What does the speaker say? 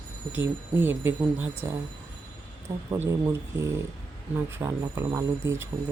ডিম নিয়ে বেগুন ভাজা, তারপরে মুরগি মাংস রান্না করলাম, আলু দিয়ে ঝোল।